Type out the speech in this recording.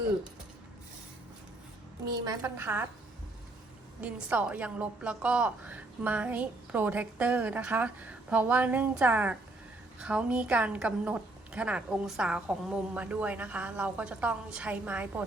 มีไม้บรรทัด ดินสอยางลบแล้วก็ไม้ protractor นะคะ เพราะว่าเนื่องจาก เขามีการกำหนดขนาดองศาของมุมมาด้วยนะคะ เราก็จะต้องใช้ไม้โปร